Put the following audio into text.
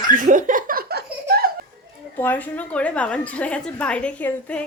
পড়াশোনা করে বাবান চলে গেছে বাইরে খেলতে।